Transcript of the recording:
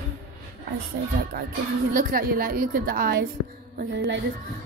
I said that guy because he's looking at you like, look at the eyes. Okay, like this.